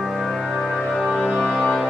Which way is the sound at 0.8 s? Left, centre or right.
Centre.